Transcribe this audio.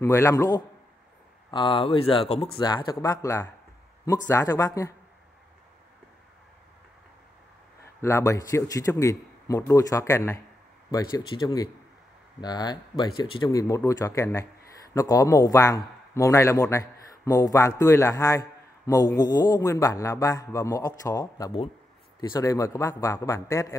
15 lỗ. Bây giờ có mức giá cho các bác là, mức giá cho các bác nhé, là 7.900.000 một đôi chóa kèn này, 7.900.000. Đấy, 7.900.000 một đôi chóa kèn này. Nó có màu vàng, màu này là một này, màu vàng tươi là 2, màu gỗ nguyên bản là 3 và màu óc chó là 4. Thì sau đây mời các bác vào cái bản test.